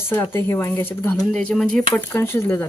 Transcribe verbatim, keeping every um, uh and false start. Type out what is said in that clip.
असं आता हे वांगे याच्यात घालून द्यायचे, म्हणजे हे पटकन शिजलं जातं.